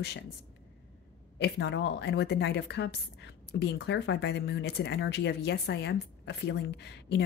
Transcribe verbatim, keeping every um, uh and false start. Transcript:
If not all. And with the Knight of Cups being clarified by the moon, it's an energy of, yes, I am feeling, you know,